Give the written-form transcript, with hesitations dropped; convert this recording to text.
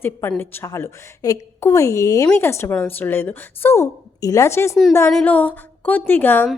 తిప్పండి చాలు, ఎక్కువ ఏమీ కష్టపడవసరం లేదు. సో ఇలా చేసిన దానిలో కొద్దిగా.